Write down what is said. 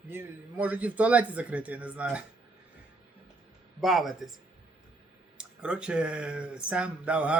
Можуть і в туалеті закрити, я не знаю. Бавитись. Коротше, Сем дав.